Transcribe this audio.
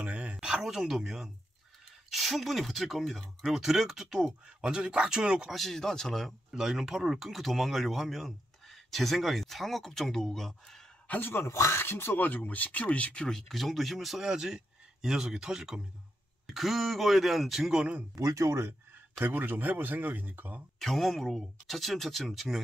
8호 정도면 충분히 버틸 겁니다. 그리고 드래그도 또 완전히 꽉 조여놓고 하시지도 않잖아요. 나일론 8호를 끊고 도망가려고 하면 제 생각에 상어급 정도가 한순간에 확 힘써가지고 뭐 10kg, 20kg 그 정도 힘을 써야지 이 녀석이 터질 겁니다. 그거에 대한 증거는 올겨울에 대구를 좀 해볼 생각이니까 경험으로 차츰차츰 증명.